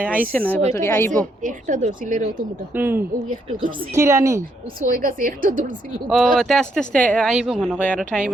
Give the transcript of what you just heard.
আইছে না এবছর আইব। একটা ধরছিল রে অত মোটা। ও একটা ধরছিল। কিরানি। ও ছয় গাছে একটা ধরছিল। ও, তে আস্তে আস্তে আইব মনে হয়, আরো টাইম।